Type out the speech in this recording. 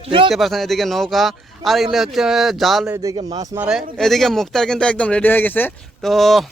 দেখতে পাচ্ছেন এদিকে নৌকা, আর এগুলো হচ্ছে জাল, এদিকে মাছ মারে। এদিকে মুক্তার কিন্তু একদম রেডি হয়ে গেছে। তো।